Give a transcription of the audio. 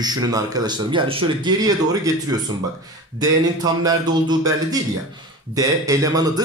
Düşünün arkadaşlarım. Yani şöyle geriye doğru getiriyorsun bak. D'nin tam nerede olduğu belli değil ya. D elemanıdır.